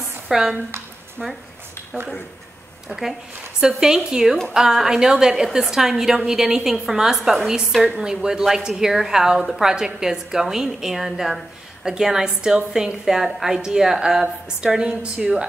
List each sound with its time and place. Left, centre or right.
0.3 s a woman's voice: centre
2.9 s a woman's voice: centre